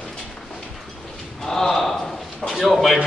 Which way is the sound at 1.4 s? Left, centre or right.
Centre.